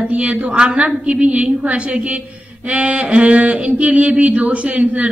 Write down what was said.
है। तो आमना की भी यही ख्वाहिश है कि इनके लिए भी जोश।